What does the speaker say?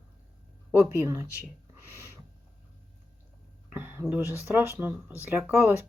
Опівночі. Дуже страшно, злякалась.